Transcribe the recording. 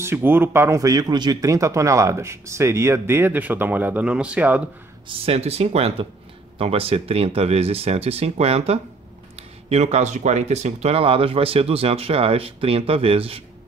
Seguro para um veículo de 30 toneladas seria de, deixa eu dar uma olhada no enunciado, 150. Então vai ser 30 vezes 150. E no caso de 45 toneladas vai ser R$ 200, 30 vezes